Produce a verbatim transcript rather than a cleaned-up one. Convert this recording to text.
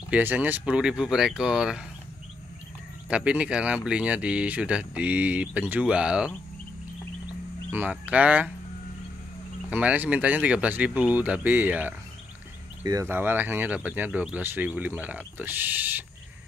Biasanya sepuluh ribu per ekor. Tapi ini karena belinya di sudah di penjual, maka kemarin sih mintanya tiga belas ribu, tapi ya kita tawar akhirnya dapatnya dua belas ribu lima ratus.